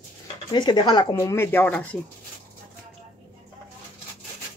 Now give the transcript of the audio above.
Tenéis que dejarla como media hora así.